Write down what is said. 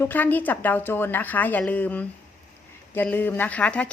ทุกท่านที่จับดาวโจนส์นะคะ อย่าลืมนะคะ ถ้า